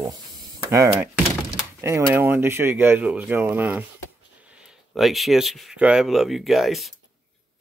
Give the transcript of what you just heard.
All right. Anyway, I wanted to show you guys what was going on. Like, share, subscribe. Love you guys.